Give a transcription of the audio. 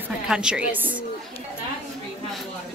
Different countries.